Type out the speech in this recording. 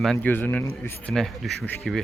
Hemen gözünün üstüne düşmüş gibi.